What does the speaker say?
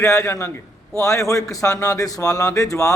رائے جاناں گے۔ اوہ آئے ہوئے کساناں دے سوالاں دے جواب۔